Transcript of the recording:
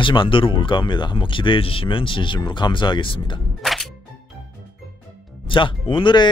다시 만들어 볼까 합니다. 한번 기대해 주시면 진심으로 감사하겠습니다. 자, 오늘의